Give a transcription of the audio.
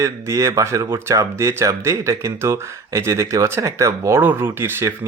দিয়ে বাঁশের উপর চাপ দিয়ে চাপ দিয়ে এটা কিন্তু এই যে দেখতে পাচ্ছেন একটা বড় রুটির শেপ।